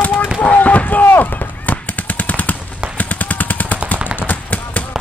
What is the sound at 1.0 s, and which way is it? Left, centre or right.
Machine gun, left.